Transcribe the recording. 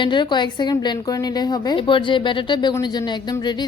ব্লেন্ডারে কয়েক second blend করে নিলেই হবে। এরপর যে ব্যাটারটা বেগুনের জন্য একদম রেডি।